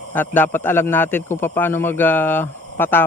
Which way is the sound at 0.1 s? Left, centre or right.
Centre.